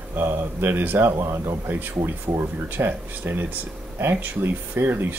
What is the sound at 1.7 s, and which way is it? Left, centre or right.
Speech, right.